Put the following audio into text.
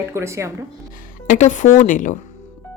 করেছি আমরা। একটা ফোন এলো।